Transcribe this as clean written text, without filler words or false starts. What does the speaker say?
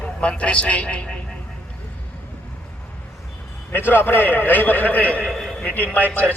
મંત્રી શ્રી, મિત્રો, આપણે ગઈ વખતે મીટિંગમાં એક ચર્ચા.